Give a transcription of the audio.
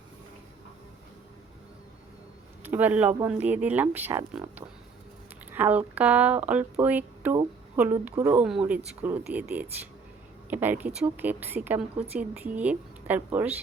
এবার লবণ দিয়ে দিলাম স্বাদ মতো, হালকা অল্প একটু হলুদ গুঁড়ো ও মরিচ গুঁড়ো দিয়ে দিয়েছি। এবার কিছু ক্যাপসিকাম কুচি দিয়ে তারপর।